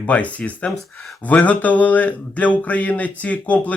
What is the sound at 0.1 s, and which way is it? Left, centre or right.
Speech, left.